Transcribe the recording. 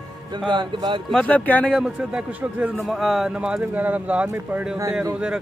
रमज़ान के बाद। मतलब कहने का मकसद है कुछ लोग सिर्फ नमाज वगैरह रमज़ान में पढ़ रहे होते हैं, रोज़े।